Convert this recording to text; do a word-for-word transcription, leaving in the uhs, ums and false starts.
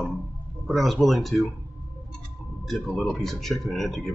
But I was willing to dip a little piece of chicken in it to give